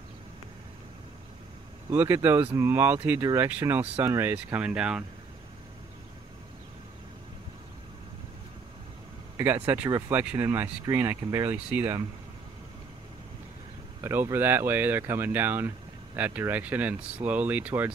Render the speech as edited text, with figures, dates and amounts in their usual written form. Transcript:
Look at those multi-directional sun rays coming down. I got such a reflection in my screen I can barely see them. But over that way they're coming down that direction and slowly towards